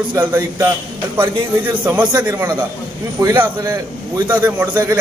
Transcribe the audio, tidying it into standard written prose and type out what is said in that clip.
घालता, विकता आनी पार्किंग खंयचेर समस्या निर्माण जाता. तुमी पयला आसतले, वयता ते मोटरसायकली.